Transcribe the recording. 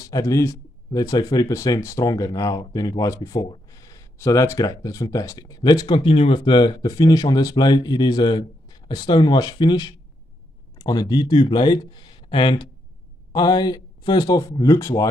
At least, let's say 30% stronger now than it was before. So that's great. That's fantastic. Let's continue with the finish on this blade. It is a stonewash finish on a D2 blade. And I, first off, looks wise,